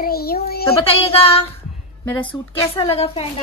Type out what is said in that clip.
तो बताइएगा मेरा सूट कैसा लगा फ्रेंड।